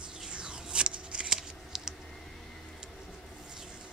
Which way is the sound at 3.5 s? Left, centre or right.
Centre.